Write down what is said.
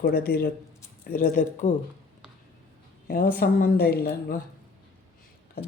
ಇರೋದಕ್ಕೂ ಯಾವ ಸಂಬಂಧ ಇಲ್ಲ ಅಲ್ವಾ?